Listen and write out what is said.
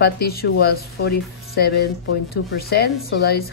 Fat tissue was 47.2%, so that is